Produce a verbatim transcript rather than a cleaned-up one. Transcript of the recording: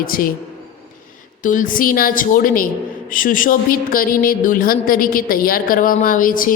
છે. તુલસીના છોડને સુશોભિત કરીને દુલ્હન તરીકે તૈયાર કરવામાં આવે છે.